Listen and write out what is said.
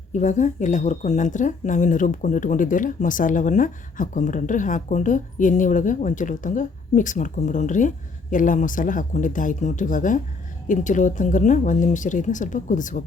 ಇವಾಗ ಎಲ್ಲ ಹುರ್ಕೊಂಡ ನಂತರ ನಾವೇನು ರುಬ್ಕೊಂಡು ಇಟ್ಕೊಂಡಿದ್ದೇವಲ್ಲ ಮಸಾಲವನ್ನು ಹಾಕ್ಕೊಂಬಿಡೋಣ್ರಿ. ಹಾಕ್ಕೊಂಡು ಎಣ್ಣೆ ಒಳಗೆ ಒಂದು ಚಲೋ ತಂಗ ಮಿಕ್ಸ್ ಮಾಡ್ಕೊಂಬಿಡೋಣ್ರಿ. ಎಲ್ಲ ಮಸಾಲೆ ಹಾಕ್ಕೊಂಡಿದ್ದಾಯ್ತು ನೋಡ್ರಿ. ಇವಾಗ ಇದನ್ನ ಚಲೋ ತಂಗರ್ನ ಒಂದು ನಿಮಿಷ ಇದನ್ನ ಸ್ವಲ್ಪ ಕುದಿಸ್ಕೊ.